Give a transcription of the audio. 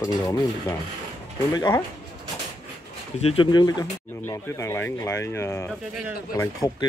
ទឹកក្រោមនេះលិចដែរយើងលិចអស់ហើយប្រជាជនយើងលិចអស់មើលម្ដងទៀតនៅកន្លែងខុកគេ។